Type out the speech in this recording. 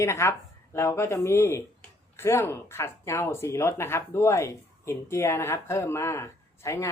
นี่นะครับ เราก็จะมีเครื่องขัดเงาสีรถนะครับ ด้วยหินเจียนะครับ เพิ่มมาใช้งาน